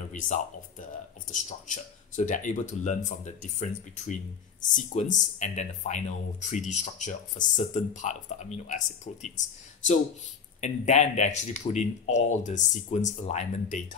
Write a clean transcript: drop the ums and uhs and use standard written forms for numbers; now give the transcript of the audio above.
Result of the structure. So they're able to learn from the difference between sequence and then the final 3D structure of a certain part of the amino acid proteins. So, and then they actually put in all the sequence alignment data.